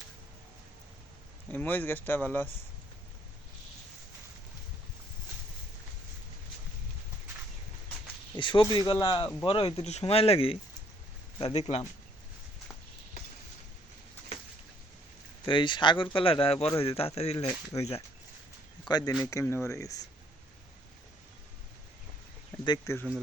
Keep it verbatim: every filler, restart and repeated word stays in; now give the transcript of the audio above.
এই মরিচ গাছটা ভালো আছে। এই সবজি কলা বড় হইতে একটু সময় লাগে, তা দেখলাম। তো এই সাগর কলাটা বড় হইতে তাড়াতাড়ি হয়ে যায়, কয়েকদিনে কেমনে বড় হয়ে গেছে, দেখতে সুন্দর।